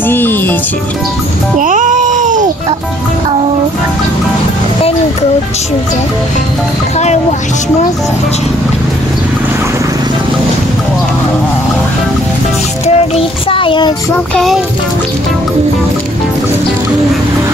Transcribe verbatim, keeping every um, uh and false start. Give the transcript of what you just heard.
Yay! Uh-oh. Then go to the car wash message. Dirty tires, okay?